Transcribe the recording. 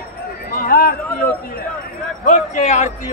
महाआरती होती है, मुख्य आरती।